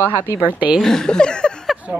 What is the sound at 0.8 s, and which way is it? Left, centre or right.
Speech, centre.